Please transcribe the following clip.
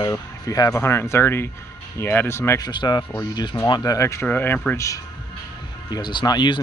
So if you have 130, you added some extra stuff, or you just want that extra amperage because it's not using.